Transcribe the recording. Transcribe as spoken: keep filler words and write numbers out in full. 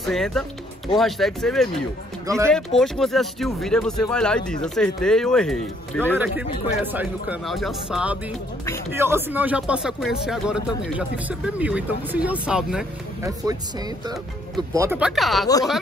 Oitocentos ou hashtag C B mil. Galera, e depois que você assistir o vídeo, aí você vai lá e diz, acertei ou errei. Beleza? Galera, quem me conhece aí no canal já sabe. E ou se não, já passa a conhecer agora também. Eu já tive C B mil, então você já sabe, né? F oitocentos, bota pra cá.